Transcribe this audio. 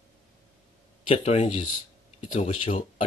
キャットレンジズ、いつもご視聴あ